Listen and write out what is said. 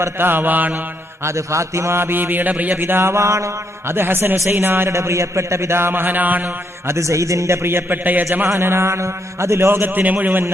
ഭർത്താവാണ്, അത് ഫാത്തിമ ബീവിയുടെ പ്രിയ പിതാവാണ്, അത് ഹസൻ ഹുസൈനാരുടെ പ്രിയപ്പെട്ട പിതാമഹനാണ്, അത് സെയ്ദിന്റെ പ്രിയപ്പെട്ട യജമാനനാണ്, അത് ലോകത്തിന് മുഴുവൻ